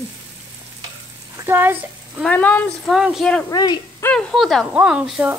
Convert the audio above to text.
Guys, my mom's phone can't really hold that long, so.